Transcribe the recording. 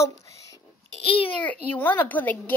Either you want to put a